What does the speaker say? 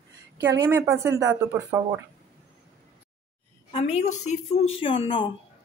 Que alguien me pase el dato, por favor. Amigos, sí funcionó.